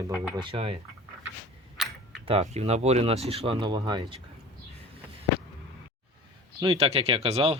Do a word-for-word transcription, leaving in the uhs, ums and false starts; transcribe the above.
Вибачає. Так, і в наборі у нас йшла нова гаєчка. Ну і так, як я казав,